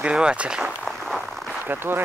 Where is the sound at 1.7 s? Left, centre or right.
Right.